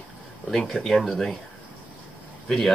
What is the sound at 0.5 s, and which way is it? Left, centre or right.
Speech, centre.